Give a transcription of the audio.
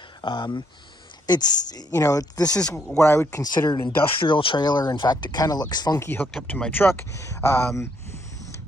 It's, you know, this is what I would consider an industrial trailer. In fact, it kind of looks funky hooked up to my truck.